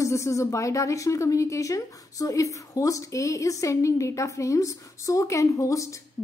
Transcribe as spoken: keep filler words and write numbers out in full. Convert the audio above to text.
This is a bidirectional communication. So if host A is sending data frames, so can host